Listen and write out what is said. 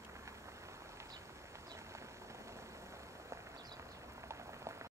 (no speech)